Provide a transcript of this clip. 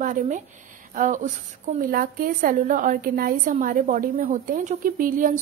बारे में, उसको मिला के सेलुलर ऑर्गेनाइज हमारे बॉडी में होते हैं जो कि बिलियंस।